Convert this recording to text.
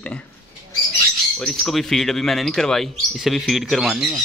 और इसको भी फीड अभी मैंने नहीं करवाई, इसे भी फीड करवानी है।